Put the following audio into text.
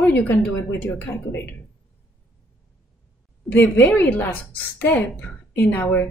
Or you can do it with your calculator. The very last step in our